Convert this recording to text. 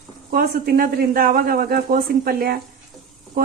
ಕೋಸು ತಿನ್ನೋದ್ರಿಂದ ಅವಾಗವಾಗ ಕೋಸಿನ ಪಲ್ಯ.